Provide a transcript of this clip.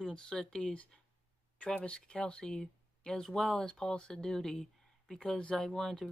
Swifties, Travis Kelce, as well as Paul Sandute, because I wanted to